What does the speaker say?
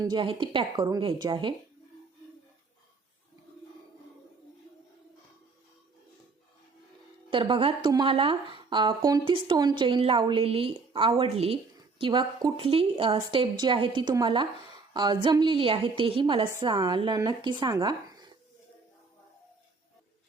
जी आहे ती पॅक करून घ्यायची आहे. तर बघा, तुम्हाला कोणती स्टोन चेन लावलेली आवडली किंवा कुठली स्टेप जी आहे ती तुम्हाला जमलेली आहे तेही मला नक्की सांगा.